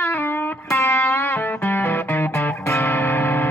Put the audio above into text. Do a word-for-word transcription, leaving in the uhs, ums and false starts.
(no speech)